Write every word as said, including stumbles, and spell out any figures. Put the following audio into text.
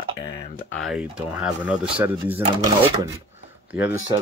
And I don't have another set of these that I'm gonna open. The other set.